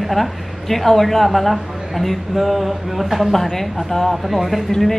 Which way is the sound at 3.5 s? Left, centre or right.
Centre.